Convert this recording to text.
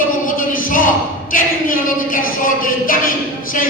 মজুরি সহ trade union অধিকার সহ যে দাবি, সেই।